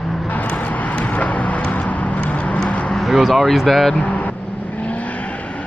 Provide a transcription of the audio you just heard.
There goes Ari's dad.